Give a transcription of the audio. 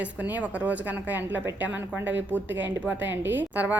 చేసుకుని ఒక రోజు కనుక ఎండలో పెట్టామనుకోండి, అవి పూర్తిగా ఎండిపోతాయండి. తర్వాత.